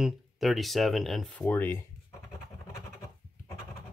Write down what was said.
37, and 40.